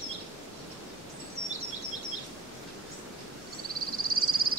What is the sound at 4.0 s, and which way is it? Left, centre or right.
Caw, right.